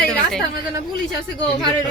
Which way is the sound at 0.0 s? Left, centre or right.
Centre.